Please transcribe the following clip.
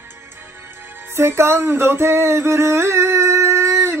セカンドテーブル。